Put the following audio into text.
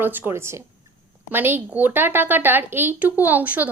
খরচ করেছে, মানে এই গোটা টাকাটার এইটুকু অংশ।